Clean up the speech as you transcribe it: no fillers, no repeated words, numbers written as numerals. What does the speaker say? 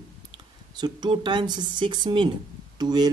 So 2 times 6 mean 12.